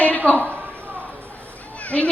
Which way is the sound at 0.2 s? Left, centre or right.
Left.